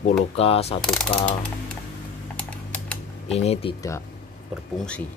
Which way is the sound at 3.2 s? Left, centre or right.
Left.